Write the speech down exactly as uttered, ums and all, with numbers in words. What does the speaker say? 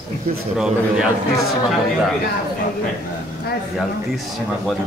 Proprio di altissima qualità. Di altissima qualità.